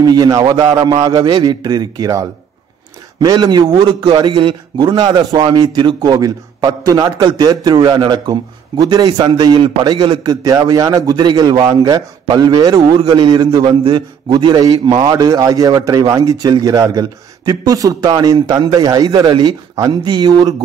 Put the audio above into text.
லட்சுமியின் அவதாரமாகவே வீற்றிருக்கிறாள். மேலும் இவ்வூருக்கு அருகில் குருநாத சுவாமி திருக்கோவில் 10 நாட்கள் தேர் திருவிழா நடக்கும். குதிரை சந்தையில் படைகளுக்கு தேவையான குதிரைகள் வாங்க பல்வேறு ஊர்களில் இருந்து வந்து குதிரை, மாடு ஆகியவற்றை வாங்கிச் செல்கிறார்கள். திப்பு சுல்தானின் தந்தை ஹைதர் அலி அந்தியூர்.